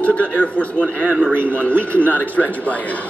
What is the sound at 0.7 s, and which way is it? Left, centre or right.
Speech, right.